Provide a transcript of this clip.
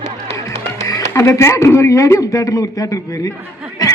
அந்த தேட்டர் பேர் ஏடிஎம் தேட்டர்னு ஒரு தேட்டர் பேர்.